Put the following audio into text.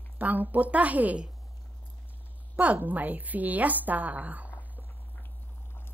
Pangputahe pag may fiesta.